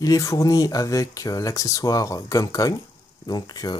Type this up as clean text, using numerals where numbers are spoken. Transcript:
Il est fourni avec l'accessoire Gommcoin, donc